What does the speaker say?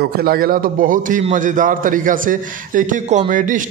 होखे लागेला। तो बहुत ही मज़ेदार तरीका से एक ही कॉमेडी।